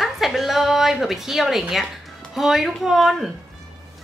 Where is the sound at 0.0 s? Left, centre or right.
Centre.